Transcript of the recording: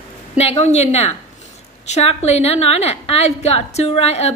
Nè, con nhìn nè. Charlie nó nói nè, "I've got to ride a